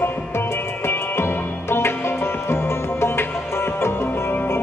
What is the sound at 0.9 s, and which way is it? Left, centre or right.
Music, left.